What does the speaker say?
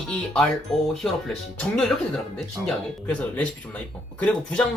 HERO 히어로 플래시. 정렬 이렇게 되더라 근데 신기하게. 그래서 레시피 존나 이뻐. 그리고 부장.